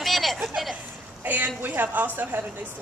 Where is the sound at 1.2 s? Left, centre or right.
Right.